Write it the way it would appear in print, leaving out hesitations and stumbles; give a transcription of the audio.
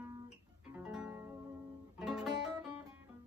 (no speech)